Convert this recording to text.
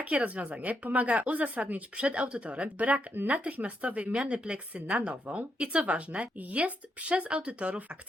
Takie rozwiązanie pomaga uzasadnić przed audytorem brak natychmiastowej wymiany pleksy na nową i, co ważne, jest przez audytorów akceptowane.